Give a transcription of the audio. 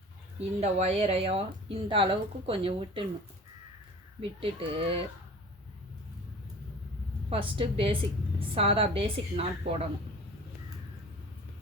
இந்த ஒயரையும் இந்த அளவுக்கு கொஞ்சம் விட்டுடணும். விட்டுட்டு ஃபஸ்ட்டு பேசிக் சாதா பேசிக் நாட் போடணும்.